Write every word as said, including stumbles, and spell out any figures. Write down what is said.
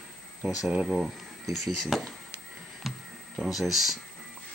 Esto va a ser algo difícil. Entonces.